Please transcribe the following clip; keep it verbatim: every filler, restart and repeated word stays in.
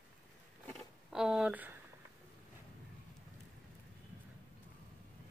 और।